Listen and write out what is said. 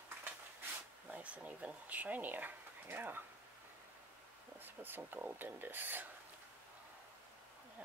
Nice and even shinier. Yeah. Let's put some gold in this. Yeah.